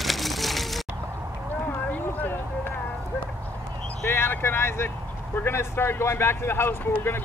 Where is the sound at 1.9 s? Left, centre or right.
Left.